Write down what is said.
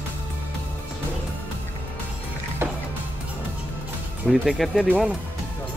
Beli tiketnya di mana?